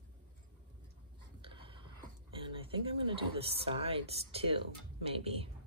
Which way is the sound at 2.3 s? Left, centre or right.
Centre.